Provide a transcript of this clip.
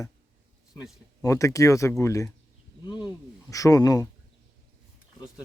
В смислі? Отакі оце гулі. Ну, Що, ну? Просто.